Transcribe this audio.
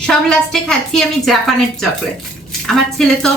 সব লাস্টে খাচ্ছি আমি জাপানের চকলেট। আমার ছেলে তো।